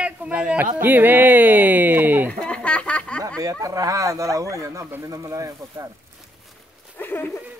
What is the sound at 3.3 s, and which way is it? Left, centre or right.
Speech, right.